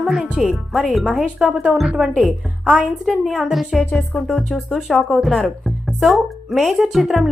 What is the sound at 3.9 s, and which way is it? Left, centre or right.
Speech, centre.